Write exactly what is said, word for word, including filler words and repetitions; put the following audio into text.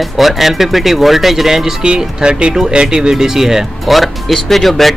और M P P T voltage range इसकी thirty to eighty V D C है। और इस पे जो बैटरी।